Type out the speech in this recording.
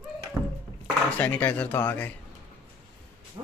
और सैनिटाइज़र तो आ गए।